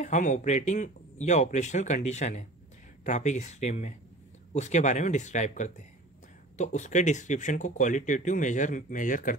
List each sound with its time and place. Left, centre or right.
0.0 s speech: left